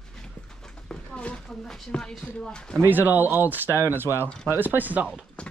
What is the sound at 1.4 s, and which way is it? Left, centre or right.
Speech, centre.